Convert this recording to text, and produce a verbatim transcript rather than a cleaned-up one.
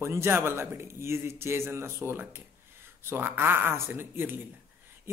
ಪಂಜಾಬ್ ಅಲ್ಲ ಬಿಡಿ, easy ಚೇಸನ್ನು ಸೋಲಕ್ಕೆ. So ಆ ಆಸೆನೂ ಇರಲಿಲ್ಲ.